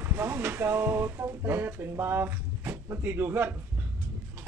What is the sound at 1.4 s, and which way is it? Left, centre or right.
Speech, right.